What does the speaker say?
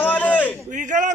వికలాంగ.